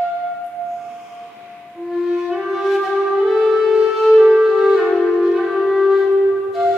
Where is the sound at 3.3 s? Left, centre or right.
Centre.